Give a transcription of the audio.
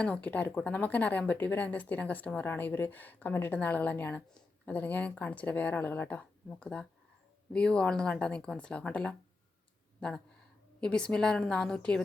നോക്കിയിട്ടായിരിക്കും കേട്ടോ. നമുക്ക് തന്നെ അറിയാൻ പറ്റും ഇവരെന്റെ സ്ഥിരം കസ്റ്റമറാണ്, ഇവർ കമൻറ്റ് ഇടുന്ന ആളുകൾ തന്നെയാണ്. അതാണ് ഞാൻ കാണിച്ചില്ല വേറെ ആളുകളാട്ടോ. നമുക്കിതാ വ്യൂ ഓൾ എന്ന് കണ്ടാൽ നിങ്ങൾക്ക് മനസ്സിലാവും. കണ്ടല്ലോ, ഇതാണ് ഈ ബിസ്മില്ലാ 470.